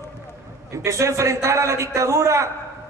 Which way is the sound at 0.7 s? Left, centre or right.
Right.